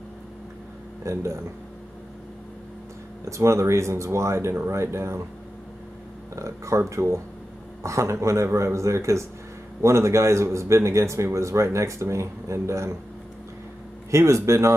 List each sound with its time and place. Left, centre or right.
1.0 s speech: right
3.3 s speech: right
6.3 s speech: right
14.1 s speech: right